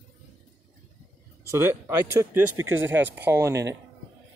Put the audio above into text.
So that I took this because it has pollen in it.